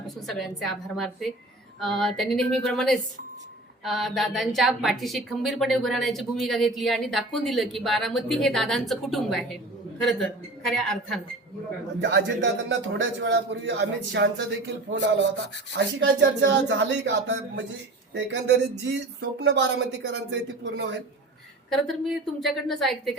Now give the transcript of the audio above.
पासून सगळ्यांचे आभार मानते. त्यांनी नेहमीप्रमाणेच दादांच्या पाठीशी खंबीरपणे उभं राहण्याची भूमिका घेतली आणि दाखवून दिलं की बारामती हे दादांचं कुटुंब आहे, खरं तर खऱ्या अर्थानं. अजितदादांना थोड्याच वेळापूर्वी अमित शहांचा देखील फोन आला होता. अशी काय चर्चा झाली का आता? म्हणजे एकंदरीत जी स्वप्न बारामतीकरांचं आहे ती पूर्ण होईल? खरं तर मी तुमच्याकडनंच ऐकते.